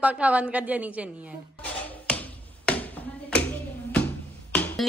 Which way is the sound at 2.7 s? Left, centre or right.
Centre.